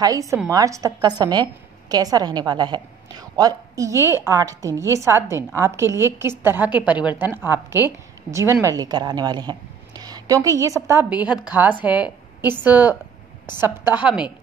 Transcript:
28 मार्च तक का समय कैसा रहने वाला है और ये 8 दिन, ये 7 दिन आपके लिए किस तरह के परिवर्तन आपके जीवन में लेकर आने वाले हैं, क्योंकि ये सप्ताह बेहद खास है। इस सप्ताह में।